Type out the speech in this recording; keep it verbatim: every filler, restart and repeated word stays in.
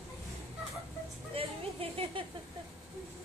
Tell me.